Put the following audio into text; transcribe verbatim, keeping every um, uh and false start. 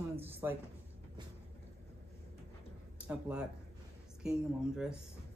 One's just like a black skinny long dress.